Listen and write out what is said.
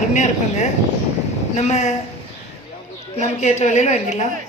அருமையாக இருக்குங்க. நமக்கு ஏற்ற விலையில் வாங்கிடலாம்.